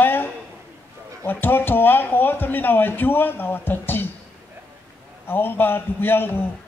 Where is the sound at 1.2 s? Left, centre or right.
Left.